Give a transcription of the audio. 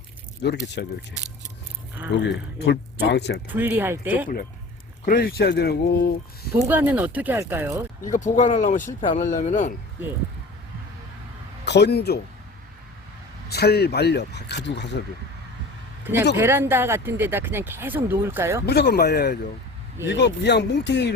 요렇게 쳐야 돼, 이렇게. 여기 예. 불 망치 분리할 때 쪽 분리. 그런 식으로 쳐야 되는 거. 보관은 어떻게 할까요? 이거 보관하려면 실패 안 하려면은 예. 건조 잘 말려. 가지고 가서도. 그냥 무조건. 베란다 같은 데다 그냥 계속 놓을까요? 무조건 말려야죠. 예. 이거 그냥 뭉탱이.